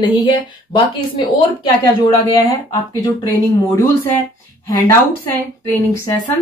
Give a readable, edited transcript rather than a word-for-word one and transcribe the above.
नहीं है। बाकी इसमें और क्या क्या जोड़ा गया है, आपके जो ट्रेनिंग मॉड्यूल्स हैं, हैंडआउट्स हैं, ट्रेनिंग सेशन।